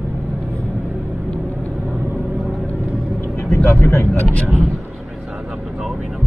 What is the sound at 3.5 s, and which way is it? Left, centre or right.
Vehicle, left.